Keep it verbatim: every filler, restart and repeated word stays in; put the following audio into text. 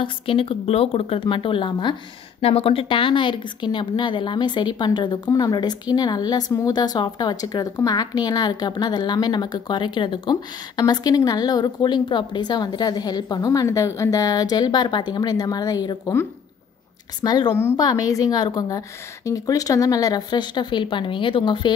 ஸ்கின்னுக்கு க்ளோ கொடுக்குறது மட்டும் இல்லாமல் நமக்கு வந்துட்டு டேன் ஆயிருக்கு ஸ்கின் அப்படின்னா அது எல்லாமே சரி பண்ணுறதுக்கும், நம்மளுடைய ஸ்கின்னை நல்லா ஸ்மூத்தாக சாஃப்டாக வச்சுக்கிறதுக்கும், ஆக்னியெல்லாம் இருக்குது அப்படின்னா அது எல்லாமே நமக்கு குறைக்கிறதுக்கும், நம்ம ஸ்கின்னுக்கு நல்ல ஒரு கூலிங் ப்ராப்பர்ட்டிஸாக வந்துட்டு அது ஹெல்ப் பண்ணும். அண்ட் அந்த அந்த ஜெல் பார் பார்த்திங்க அப்படின்னா இந்த மாதிரி தான் இருக்கும். ஸ்மெல் ரொம்ப அமேசிங்காக இருக்குங்க. நீங்கள் குளிச்சுட்டு வந்தால் நல்லா ரெஃப்ரெஷ்டாக ஃபீல் பண்ணுவீங்க. இது உங்கள் ஃபே.